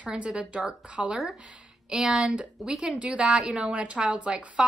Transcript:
Turns it a dark color. And we can do that, you know, when a child's like 5.